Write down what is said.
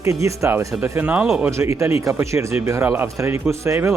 Дісталися до фіналу. Отже, італійка по черзі обіграла австралійку Севіл.